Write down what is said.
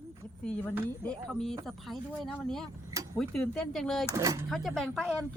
FC วันนี้เด็กเขามีเซอร์ไพรส์ด้วยนะวันเนี้ยอุ้ยตื่นเต้นจังเลย เขาจะแบ่งป้าแอน